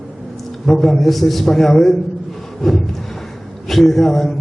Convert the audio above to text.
Bogdan, jesteś wspaniały. Przyjechałem.